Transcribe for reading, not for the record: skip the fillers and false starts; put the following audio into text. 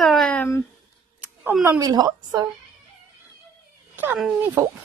Så om någon vill ha så kan ni få.